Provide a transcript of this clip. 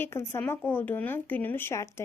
Yakınsamak olduğunu günümüz şartlarında.